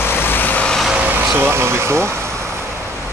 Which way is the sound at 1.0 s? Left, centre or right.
Right.